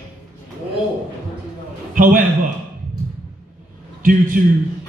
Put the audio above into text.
However, due to